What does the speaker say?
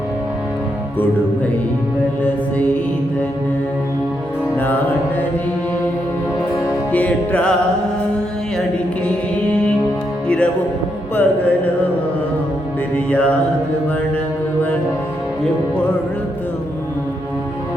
கொடுமை பல செய்தன நான் அறியேன். ஏற்றாய் அடிக்கே இரவும் பகலும் பிரியாது வணங்குவன் எப்பொழுதும்.